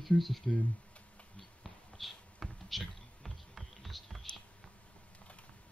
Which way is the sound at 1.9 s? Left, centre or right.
Centre.